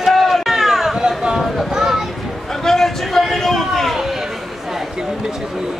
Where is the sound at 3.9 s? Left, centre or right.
Centre.